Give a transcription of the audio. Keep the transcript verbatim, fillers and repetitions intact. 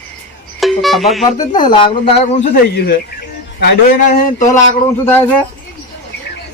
તો ખબર પડતી જ નહીં, લાકડું ડાયરેક્ટ ઊંચું થઈ ગયું છે. કાઢ્યો એના છે તો લાકડું ઊંચું થાય છે.